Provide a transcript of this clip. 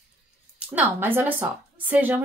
Não, mas olha só, sejamos